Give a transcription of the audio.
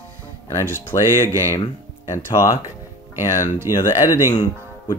And I just play a game and talk, and, you know, the editing would